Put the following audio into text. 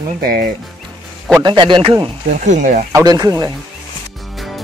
ตั้งแต่ กดตั้งแต่เดือนครึ่ง เดือนครึ่งเลยเหรอ เอาเดือนครึ่งเลย